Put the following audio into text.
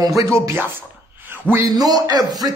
Radio Biafra. We know everything.